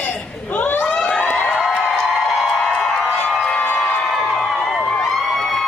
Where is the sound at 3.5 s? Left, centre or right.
Left.